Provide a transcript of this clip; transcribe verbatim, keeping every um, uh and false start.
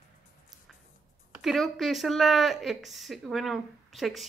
Creo que esa es la ex, bueno, sección.